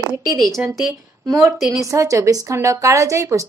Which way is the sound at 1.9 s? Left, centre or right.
Right.